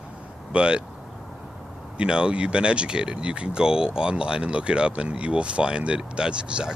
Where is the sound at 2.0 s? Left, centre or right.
Right.